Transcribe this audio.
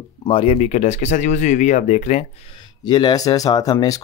Maria B के dress के साथ यूज़ हुई हुई है, आप देख रहे हैं ये लेस है, साथ हमने इसको।